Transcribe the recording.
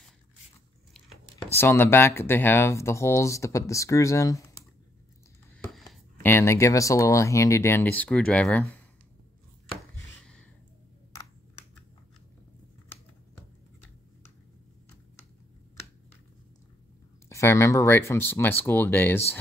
So on the back, they have the holes to put the screws in, and they give us a little handy dandy screwdriver. If I remember right from my school days,